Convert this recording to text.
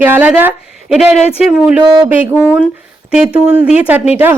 আলাদা। এটা রয়েছে মূলো, বেগুন, তেঁতুল দিয়ে চাটনিটা।